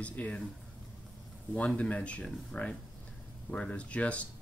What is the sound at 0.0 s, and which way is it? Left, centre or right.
Speech, left.